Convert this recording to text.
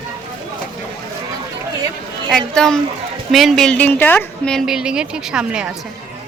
একদম মেন বিল্ডিংয়ের ঠিক সামনে আছে।